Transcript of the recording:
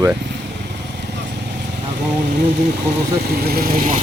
ତାরপর অনেক দিন খোঁজ আছে, খুঁজে।